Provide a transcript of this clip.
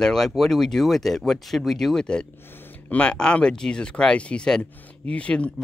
They're like, what do we do with it? What should we do with it? My Abba, Jesus Christ, he said, you should